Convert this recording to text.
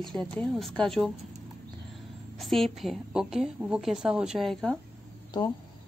लिख लेते हैं उसका जो शेप है, ओके, वो कैसा हो जाएगा, तो।